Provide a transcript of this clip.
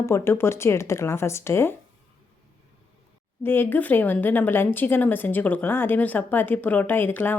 போட்டு பொரித்து எடுத்துக்கலாம். ஃபஸ்ட்டு இந்த எக்கு ஃப்ரை வந்து நம்ம லஞ்சுக்கு நம்ம செஞ்சு கொடுக்கலாம். அதேமாதிரி சப்பாத்தி, புரோட்டா இதுக்கெலாம்.